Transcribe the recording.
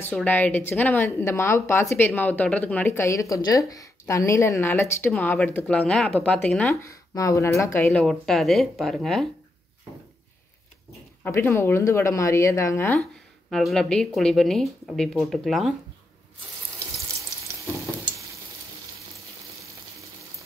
சூடாயிடுச்சுங்க. நம்ம இந்த மாவு பாசிப்பயிறு மாவு தொடுறதுக்கு முன்னாடி கையில் கொஞ்சம் தண்ணியில் நனைச்சிட்டு மாவு எடுத்துக்கலாங்க. அப்போ பார்த்தீங்கன்னா மாவு நல்லா கையில் ஒட்டாது பாருங்கள். அப்படி நம்ம உளுந்து வடை மாதிரியே தாங்க நடுவில் அப்படியே குழி பண்ணி அப்படி போட்டுக்கலாம்.